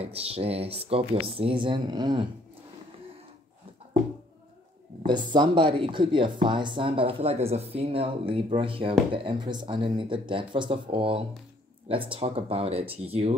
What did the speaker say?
Share Scorpio season. There's somebody, it could be a fire sign, but I feel like there's a female Libra here with the Empress underneath the deck. First of all, let's talk about it. You.